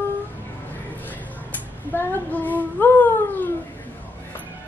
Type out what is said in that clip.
Babu.